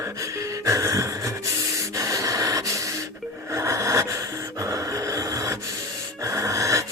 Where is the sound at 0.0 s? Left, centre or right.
Right.